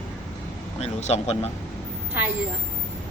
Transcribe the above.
ไม่รู้สองคนมั้ง ใครเหรอ?